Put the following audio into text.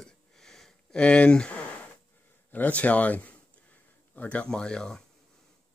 And that's how I got my